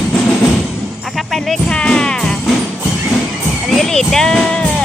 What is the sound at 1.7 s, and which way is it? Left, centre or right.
Music, centre.